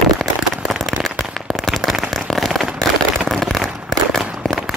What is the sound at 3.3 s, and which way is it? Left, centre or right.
Fireworks, centre.